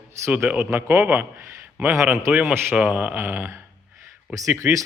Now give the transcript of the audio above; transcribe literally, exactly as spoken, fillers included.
Всюди однакова, ми гарантуємо, що е, усі крісла.